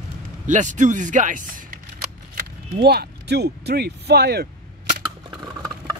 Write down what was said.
Let's do this, guys. 1, 2, 3, fire!